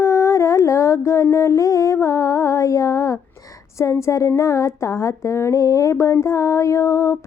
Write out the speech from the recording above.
મારા લગન લેવાયા. સંસારના તાતણે બંધાયો.